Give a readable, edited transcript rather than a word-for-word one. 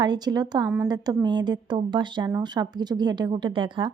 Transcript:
শাড়ি ছিল। তো আমাদের তো মেয়েদের তো অভ্যাস জানো, সব কিছু ঘেটে ঘুটে দেখা।